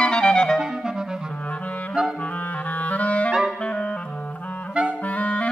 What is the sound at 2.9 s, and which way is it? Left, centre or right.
Clarinet, left.